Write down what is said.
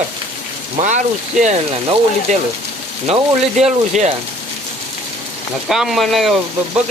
મારું જ છે એટલે નવું લીધેલું છે. કામમાં.